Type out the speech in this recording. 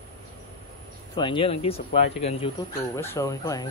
Các bạn nhớ đăng ký subscribe cho kênh YouTube của Show các bạn.